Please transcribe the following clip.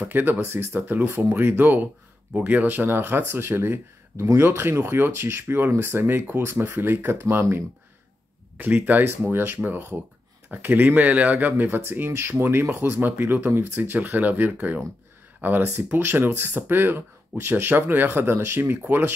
מפקד הבסיס, תת-אלוף עמרי דור, בוגר השנה ה-11 שלי, דמויות חינוכיות שהשפיעו על מסיימי קורס מפעילי כטמ"מים, כלי טיס מאויש מרחוק. הכלים האלה אגב מבצעים 80% מהפעילות המבצעית של חיל האוויר כיום. אבל הסיפור שאני רוצה לספר הוא שישבנו יחד אנשים מכל